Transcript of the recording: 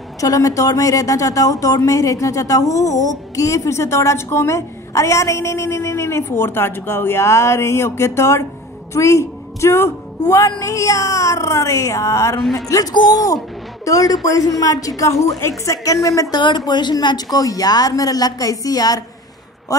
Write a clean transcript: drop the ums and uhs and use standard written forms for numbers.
चलो मैं थर्ड में ही रहना चाहता हूँ, थर्ड में ही रहना चाहता हूँ। ओके फिर से थर्ड आ चुका हूँ मैं। अरे यार नहीं नहीं नहीं नहीं नहीं नहीं, फोर्थ आ चुका हूँ यार। नहीं, ओके थर्ड, 3 2 1। नहीं यार, अरे यार let's go, third position में आ चुका हूँ। एक सेकंड में मैं थर्ड पोजीशन में आ चुका हूँ यार। मेरा लक कैसी यार। और